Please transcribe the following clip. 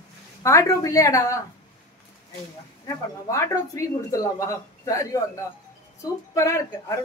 Wardrobe இல்லையாடா? ஐயோ, என்ன பண்ணலாம்? வார்ட்ரோப் ஃப்ரீ கொடுத்துடலாமா? சாரி வாங்கினா சூப்பரா இருக்கு.